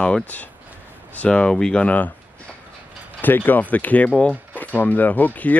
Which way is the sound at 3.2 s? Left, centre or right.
Left.